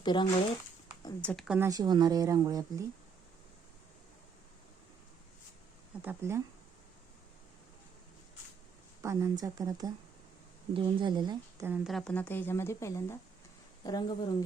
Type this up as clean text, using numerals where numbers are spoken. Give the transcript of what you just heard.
रांगोळी झटकन अशी होणार आहे रांगोळी आपली. आता आपल्या पानांचा आकार आता देऊन झालेला आहे. त्यानंतर आपण आता याच्यामध्ये पहिल्यांदा रंग भरून.